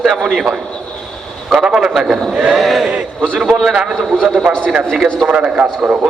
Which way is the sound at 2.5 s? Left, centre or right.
Centre.